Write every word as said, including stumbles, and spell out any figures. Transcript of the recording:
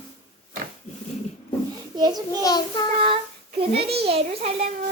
예수께서 그들이 예루살렘으로.